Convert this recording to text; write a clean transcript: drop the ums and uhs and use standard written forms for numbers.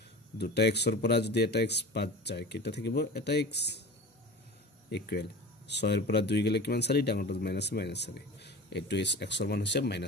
দুটা এক্সৰ পৰা যদি এটা এক্স বাদ যায়, কেইটা থাকিব? এটা এক্স। ইকুৱেল 6ৰ পৰা 2 গ'লে কিমান? 4। ডাঙৰটো মাইনাছ মাইনাছ 4। এইটো এক্সৰ মান হৈছে মাইনাছ।